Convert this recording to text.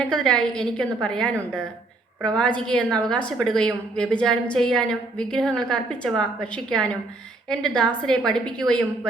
നിനക്കെതിരായി എനിക്കൊന്ന് പറയാനുണ്ട്. പ്രവാചികയെന്ന് അവകാശപ്പെടുകയും വ്യഭിചാരം ചെയ്യാനും വിഗ്രഹങ്ങൾക്ക് അർപ്പിച്ചവ ഭക്ഷിക്കാനും എന്റെ ദാസരെ പഠിപ്പിക്കുകയും.